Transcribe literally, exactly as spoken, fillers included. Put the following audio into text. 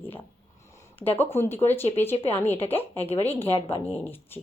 দিলাম। দেখো খুন্তি করে চেপে চেপে আমি এটাকে একেবারেই ঘ্যাট বানিয়ে নিচ্ছি।